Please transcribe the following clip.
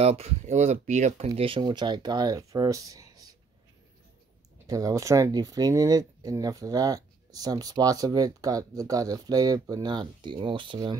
It was a beat up condition, which I got at first because I was trying to deflating it, and after that, some spots of it got deflated, but not the most of them.